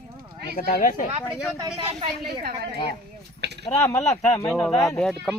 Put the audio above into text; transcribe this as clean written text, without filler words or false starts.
નકર તો વેચે. અરે આ મલક થાય, મહિનો થાય ને. બેડ.